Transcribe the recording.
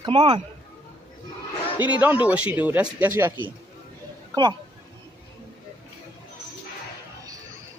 Come on. Dee Dee, don't do what she do. That's yucky. Come on.